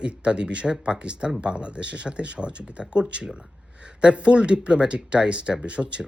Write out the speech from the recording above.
ইত্যাদি বিষয়ে পাকিস্তান বাংলাদেশের সাথে সহযোগিতা করছিল না। তাই ফুল ডিপ্লোম্যাটিক টাই এস্টাবলিশ হচ্ছিল।